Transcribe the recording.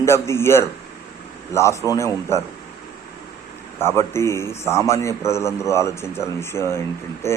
End of the year లాస్లోనే ఉంటారు. కాబట్టి సామాన్య ప్రజలందరూ ఆలోచించాల్సిన విషయం ఏంటంటే.